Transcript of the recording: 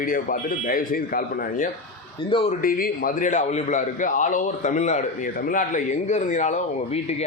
Video பார்த்துட்டு தயவு செய்து கால் பண்ணாதீங்க. இந்த ஒரு டிவி மதுரையில் அவைலபிளாக இருக்குது. ஆல் ஓவர் தமிழ்நாடு, நீங்கள் தமிழ்நாட்டில் எங்கே இருந்தீங்கனாலும் உங்கள் வீட்டுக்கே.